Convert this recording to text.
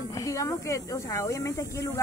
Digamos que, o sea, obviamente aquí el lugar.